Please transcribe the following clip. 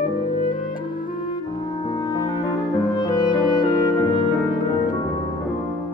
(no speech)